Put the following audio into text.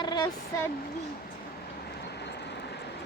Рассадить.